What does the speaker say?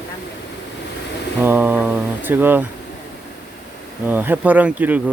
제가 해파랑길을.